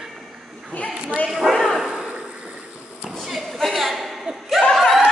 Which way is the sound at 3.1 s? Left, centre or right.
Centre.